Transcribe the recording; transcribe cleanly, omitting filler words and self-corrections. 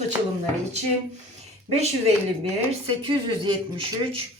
Açılımları için 551 873.